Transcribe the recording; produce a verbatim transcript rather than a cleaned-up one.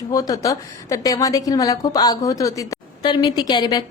होत होतं, तर तेव्हा देखील मला खूप आग होत होती. तर मी ती कॅरी बॅग.